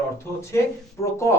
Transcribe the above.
অর্থ হচ্ছে প্রকট।